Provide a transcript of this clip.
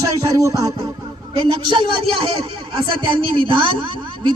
ठरवू पाहते, हे नक्षलवादी आहेत असं त्यांनी विधान.